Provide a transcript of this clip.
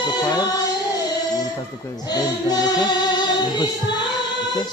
The choir, we pass the choir, bend down, okay? Okay.